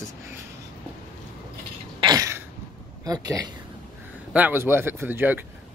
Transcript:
Okay, that was worth it for the joke.